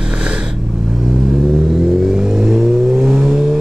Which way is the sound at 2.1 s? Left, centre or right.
Centre.